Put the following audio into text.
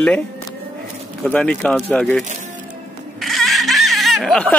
ले पता नहीं कहाँ से आ गए।